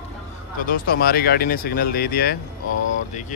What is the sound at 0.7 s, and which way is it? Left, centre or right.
Speech, left.